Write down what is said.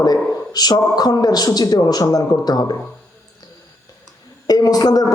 হলে সব খণ্ডের সূচিতে অনুসন্ধান করতে হবে। এই মুসনাদের।